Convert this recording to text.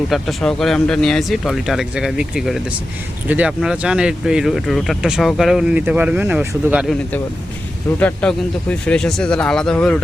রুটারটা সহকারে আমরা নিয়ে আসি, ট্রলিটা আরেক জায়গায় বিক্রি করে দিচ্ছি। যদি আপনারা চান এই রুটারটা সহকারেও নিতে পারবেন, আবার শুধু গাড়িও নিতে পারবেন। রুটারটাও কিন্তু খুবই ফ্রেশ আছে, যারা আলাদাভাবে রুটার।